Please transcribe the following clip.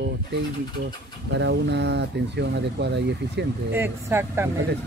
Técnicos para una atención adecuada y eficiente. Exactamente.